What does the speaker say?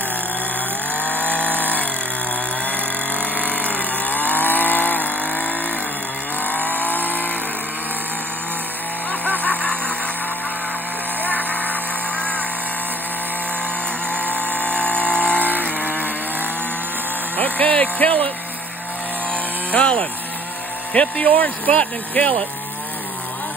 Okay, kill it. Colin, hit the orange button and kill it.